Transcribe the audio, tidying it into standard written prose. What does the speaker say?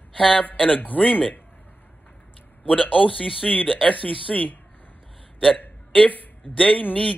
Have an agreement with the OCC, the SEC, that if they need